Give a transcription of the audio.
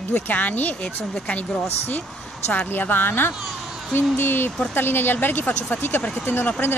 Due cani, e sono due cani grossi, Charlie e Havana, quindi portarli negli alberghi faccio fatica perché tendono a prendere